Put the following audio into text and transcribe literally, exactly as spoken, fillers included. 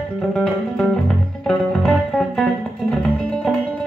(no speech)